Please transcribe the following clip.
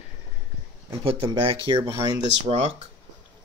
And put them back here behind this rock.